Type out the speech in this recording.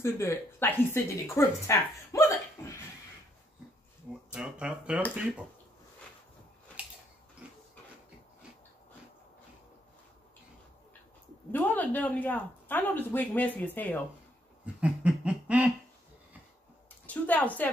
Said that. Like he said it at Christmas time. Mother. Tell the people. Do I look dumb to y'all? I know this wig messy as hell. 2007.